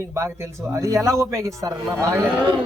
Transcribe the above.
మీకు బాగా తెలుసు. అది ఎలా ఉపయోగిస్తారన్న? బాగా.